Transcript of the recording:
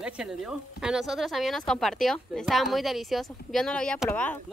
Leche le dio. A nosotros también nos compartió. Estaba muy delicioso. Yo no lo había probado.